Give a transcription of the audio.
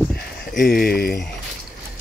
E.